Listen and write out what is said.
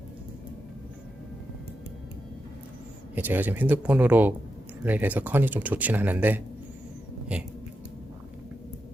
예, 제가 지금 핸드폰으로 플레이를 해서 컨이 좀 좋진 않은데, 예.